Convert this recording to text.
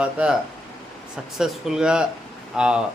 తర్వాత సక్సెస్ఫుల్గా ఆ.